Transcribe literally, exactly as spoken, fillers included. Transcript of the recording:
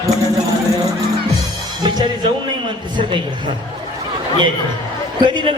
बिचारी जाऊन नाही म्हणते सर काही. ये कधी लग्न?